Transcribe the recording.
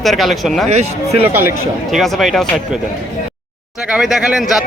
Collection না? এই ছিল কালেকশন। ঠিক আছে ভাই, এটাও সাইড করে দেন। আচ্ছা, গাভী দেখালেন। জাত।